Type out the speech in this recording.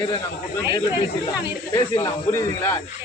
நாங்கள் கூப்பிட்டு நேரில் பேசிடலாம், புரியுதுங்களா?